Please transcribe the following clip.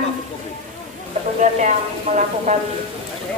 Petugas yang melakukan.